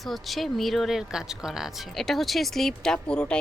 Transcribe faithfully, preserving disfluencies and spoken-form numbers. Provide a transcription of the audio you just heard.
হচ্ছে মিররের কাজ করা আছে। এটা হচ্ছে স্লিভটা পুরোটাই।